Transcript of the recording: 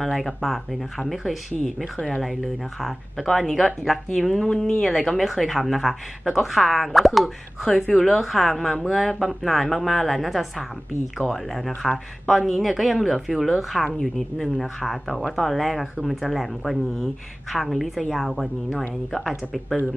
อะไรกับปากเลยนะคะ ไม่เคยฉีดไม่เคยอะไรเลยนะคะ แล้วก็อันนี้ก็ลักยิ้มนู่นนี่อะไรก็ไม่เคยทำนะคะ แล้วก็คางก็คือเคยฟิลเลอร์คางมาเมื่อนานมากๆแล้วน่าจะ 3 ปีก่อนแล้วนะคะ ตอนนี้เนี่ยก็ยังเหลือฟิลเลอร์คางอยู่นิดนึงนะคะ แต่ว่าตอนแรกอะคือมันจะแหลมกว่านี้ คางลี่จะยาวกว่านี้หน่อย อันนี้ก็อาจจะไปเติม